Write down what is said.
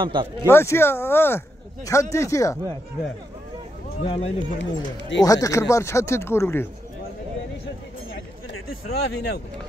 ماشي. شحال ديتيها؟ تباع الله ينفع. وهذاك البار شحال تقولوا لهم؟ العدس رافي.